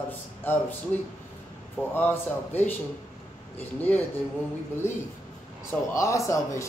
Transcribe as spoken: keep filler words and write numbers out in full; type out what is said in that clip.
Out of sleep, for our salvation is nearer than when we believe. So our salvation.